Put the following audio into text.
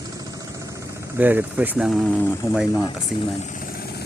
Very fresh ng humay mga kasiman.